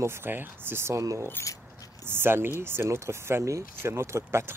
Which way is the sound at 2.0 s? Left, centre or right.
Right.